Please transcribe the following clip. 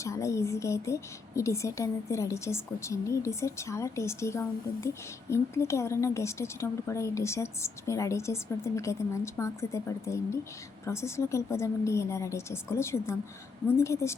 చాలా ఈజీగా అయితే ఈ డిసర్ట్ అనేది రెడీ చేసుకోవచ్చండి. ఈ డిసర్ట్ చాలా టేస్టీగా ఉంటుంది. ఇంట్లోకి ఎవరైనా గెస్ట్ వచ్చినప్పుడు కూడా ఈ డిసర్ట్స్ మీరు రెడీ చేసి పెడితే మీకైతే మంచి మార్క్స్ అయితే పడతాయండి. ప్రాసెస్లోకి వెళ్ళిపోదామండి. ఎలా రెడీ చేసుకోవాలో చూద్దాం. ముందుకైతే.